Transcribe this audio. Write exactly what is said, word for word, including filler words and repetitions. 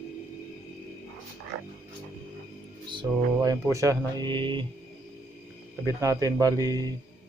So ayan po siya, naikabit natin. Bali.